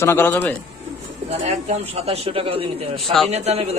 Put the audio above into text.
করা যাবে? একদম 2700 টাকা দিয়ে নিতে পারবে। শাটিনের দামে।